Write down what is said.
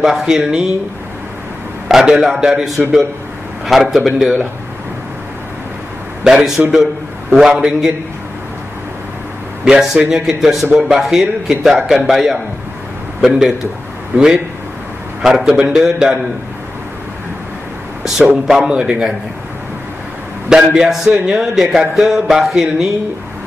Bakhil ni adalah dari sudut harta benda lah, dari sudut wang ringgit. Biasanya kita sebut bakhil, kita akan bayang benda tu, duit, harta benda dan seumpama dengannya. Dan biasanya dia kata bakhil ni